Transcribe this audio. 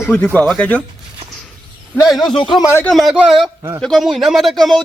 શું થયું કહો, હવે કહેજો. લે, એનો છોકરો મારે કઈ માગવા આવ્યો તે કોઈ હું એના માટે કમાઉં.